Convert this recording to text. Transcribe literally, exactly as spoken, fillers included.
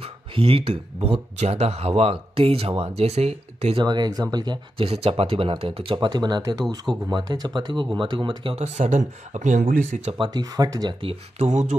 Heat, बहुत ज़्यादा हवा, तेज़ हवा। जैसे तेज़ हवा का एग्जांपल क्या है, जैसे चपाती बनाते हैं तो चपाती बनाते हैं तो उसको घुमाते हैं, चपाती को घुमाते घुमाते क्या होता है, सडन अपनी अंगुली से चपाती फट जाती है, तो वो जो।